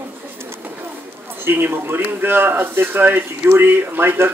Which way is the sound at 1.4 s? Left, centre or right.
Right.